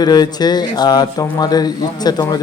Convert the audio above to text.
রয়েছে। আর তোমাদের ইচ্ছা তোমরা।